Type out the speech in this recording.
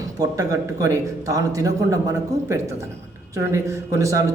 పొట్టగట్టుకొని తాను తినకుండా మనకు పెడుతుంది అనమాట. చూడండి, కొన్నిసార్లు.